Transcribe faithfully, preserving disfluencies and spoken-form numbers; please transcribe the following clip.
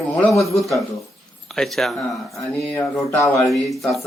मुळं मजबूत करतो. अच्छा. हा, आणि रोटा, वाळवी, चाच.